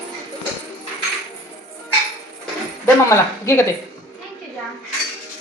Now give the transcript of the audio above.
दे मम्माला, घे का ते. Thank you.